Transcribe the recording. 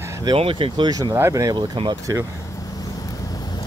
The only conclusion that I've been able to come up to